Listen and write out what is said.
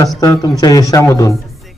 असतं तुमच्या यशामधून.